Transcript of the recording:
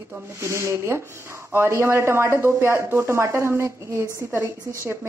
तो हमने पीली ले लिया। और ये हमारा टमाटर, दो टमाटर हमने ये इसी तरह इसी शेप में।